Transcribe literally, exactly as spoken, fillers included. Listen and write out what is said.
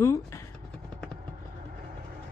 Who?